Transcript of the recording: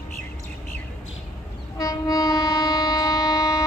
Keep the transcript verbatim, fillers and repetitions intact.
(no speech)